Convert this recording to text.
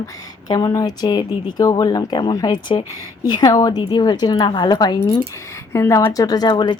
কেমন হয়েছে, দিদিকেও বললাম কেমন হয়েছে। ও দিদি বলছিল না ভালো হয়নি, কিন্তু আমার ছোটো যা বলেছে।